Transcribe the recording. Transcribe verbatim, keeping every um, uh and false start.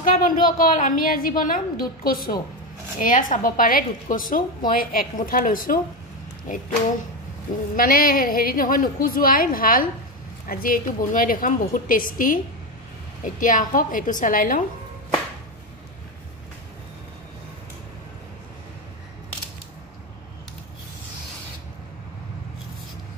নমস্কাৰ বন্ধুসকল, আমি আজি বনাম দুধ কচু। এয়া চাব পাৰে দুধ কচু, মই এক মুঠা লৈছোঁ। এইটো মানে হেৰি নহয়, নুখুজোৱাই ভাল। আজি এইটো বনোৱাই দেখাম, বহুত টেষ্টি। এতিয়া আহক এইটো চেলাই লওঁ।